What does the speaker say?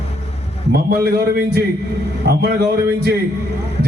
మమ్మల్ని గౌరవించి, అమ్మను గౌరవించి.